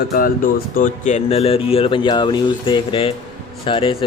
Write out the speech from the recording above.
اکال دوستو، channel real Punjab news دیکھ رہے سارے۔